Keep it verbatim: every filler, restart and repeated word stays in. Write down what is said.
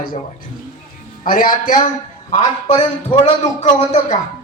माझ्या वाटत. अरे आत्या, आजपर्यंत थोडं दुःख होतं का?